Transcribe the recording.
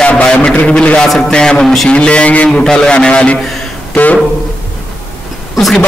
आप बायोमेट्रिक भी लगा सकते हैं, वो मशीन ले आएंगे अंगूठा लगाने वाली। तो उसके बाद।